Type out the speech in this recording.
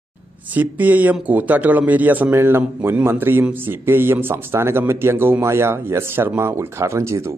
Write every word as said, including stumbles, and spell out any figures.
C P I M Koothattukulam area സമ്മേളനം മുൻ മന്ത്രിയും C P I M സംസ്ഥാന കമ്മിറ്റി അംഗവുമായ എസ് ശർമ്മ ഉദ്ഘാടനം ചെയ്തു.